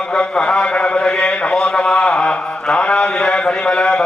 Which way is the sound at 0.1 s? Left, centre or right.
Left.